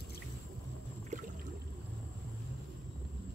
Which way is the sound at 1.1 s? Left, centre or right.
Right.